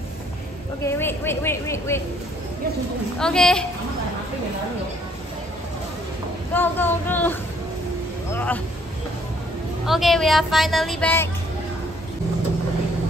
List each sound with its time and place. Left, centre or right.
0.8 s a woman's voice: centre
3.2 s a woman's voice: centre
6.5 s a woman's voice: centre
8.3 s music: centre
9.8 s a woman's voice: centre